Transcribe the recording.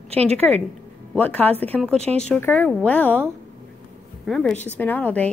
Change occurred. What caused the chemical change to occur? Well, remember, it's just been out all day.